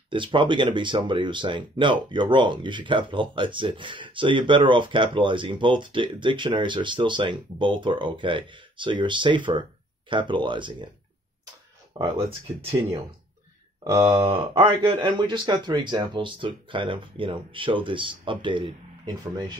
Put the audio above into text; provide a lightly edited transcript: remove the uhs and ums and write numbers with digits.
There's probably going to be somebody who's saying, no, you're wrong. You should capitalize it. So you're better off capitalizing. Both dictionaries are still saying both are okay. So you're safer capitalizing it. All right, let's continue. All right, good. And we just got three examples to kind of, show this updated information.